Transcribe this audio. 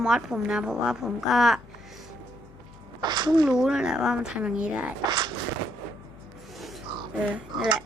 Mod ผมนะ เพราะว่าผมก็ เพิ่งรู้นั่นแหละว่ามันทำอย่างนี้ได้ เออ นั่นแหละ